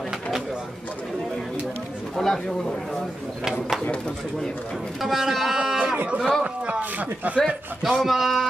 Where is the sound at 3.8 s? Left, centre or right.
Left.